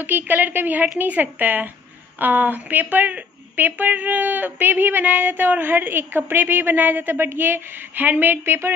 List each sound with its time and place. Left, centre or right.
0.0 s speech: right